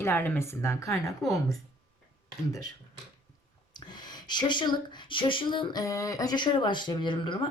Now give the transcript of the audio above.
İlerlemesinden kaynaklı olmasıdır. Şaşılık, şaşılığın önce şöyle başlayabilirim duruma.